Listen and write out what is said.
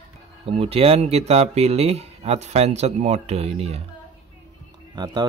Kemudian kita pilih advanced mode ini ya, atau